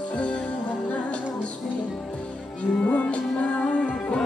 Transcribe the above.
When I was weak, you were my.